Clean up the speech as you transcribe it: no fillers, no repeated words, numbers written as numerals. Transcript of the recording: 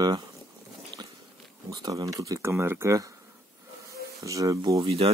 Ustawiam tutaj kamerkę, żeby było widać.